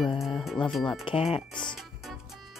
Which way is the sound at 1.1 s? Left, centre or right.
Centre.